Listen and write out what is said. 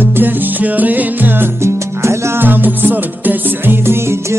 شرينا على مقصر تسعي في.